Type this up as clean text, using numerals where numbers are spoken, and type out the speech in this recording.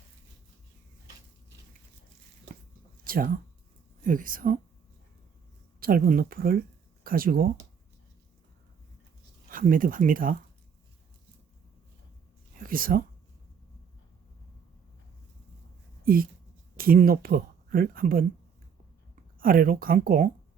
자, 여기서 짧은 로프를 가지고 한 매듭 합니다. 여기서 이 긴 로프를 한번 아래로 감고.